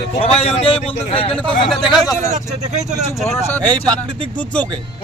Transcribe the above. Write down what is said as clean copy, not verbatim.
সবাই ওইটাই বলতেছে, এখানে তো সেটা দেখা যাচ্ছে। কিছু ভরসা এই প্রাকৃতিক দুর্যোগে।